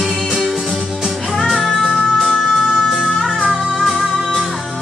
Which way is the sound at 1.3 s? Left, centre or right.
Centre.